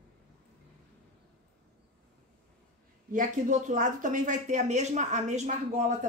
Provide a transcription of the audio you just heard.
E aqui do outro lado também vai ter a mesma argola.